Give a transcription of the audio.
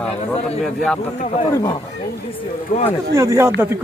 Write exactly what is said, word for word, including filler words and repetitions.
রতন মিয়া দিয়ে আধ্যাত্মিক কথা। ওরে বাবা, রতন মিয়া দিয়ে আধ্যাত্মিক।